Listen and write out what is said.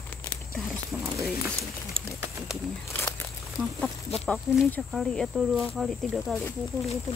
Kita harus melalui ini semua kayak begini ya. Mantap, bapakku ini sekali atau dua kali, tiga kali pukul gitu.